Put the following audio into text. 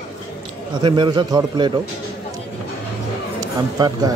I think मेरो चाहिँ third plate हो। I'm fat guy.